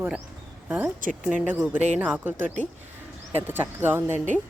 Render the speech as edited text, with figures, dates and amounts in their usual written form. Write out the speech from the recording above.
కూర చెట్టు నిండా గుబురైన ఆకులతోటి ఎంత చక్కగా ఉందండి.